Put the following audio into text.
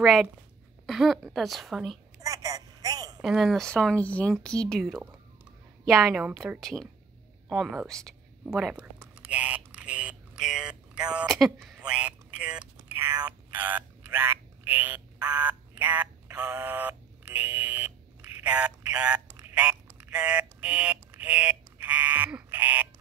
Red. That's funny. And then the song Yankee Doodle. Yeah, I know, I'm 13. Almost. Whatever. Yankee Doodle went to town a riding on a pony. Stuck a feather in his hat.